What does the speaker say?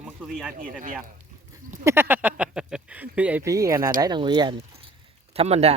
มึงคือ VIP แต่เบียร์ VIP ขนาดใดน้องเวียน ธรรมดา